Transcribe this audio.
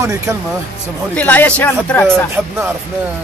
سامحوني كلمة، سامحوني. طلع يا شيخ المتراك. نحب نعرف.